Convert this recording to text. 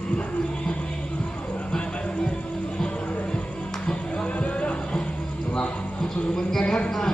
จังหวะชุลมุนกันครับหน้า